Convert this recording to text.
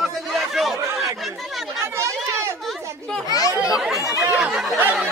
নিয়ে আসো।